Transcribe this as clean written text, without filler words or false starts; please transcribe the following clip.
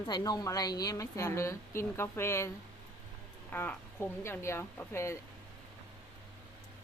ใส่นมอะไรอย่างเงี้ยไม่ใส่เลย กินกาแฟ ขมอย่างเดียว กาแฟ